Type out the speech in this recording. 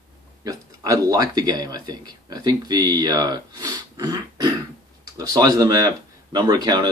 I like the game, I think. I think the size of the map, number of counters,